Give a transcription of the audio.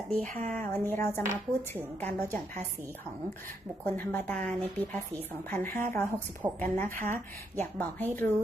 สดีค่ะ วันนี้เราจะมาพูดถึงการลดหย่อนภาษีของบุคคลธรรมดาในปีภาษี 2566 กันนะคะ อยากบอกให้รู้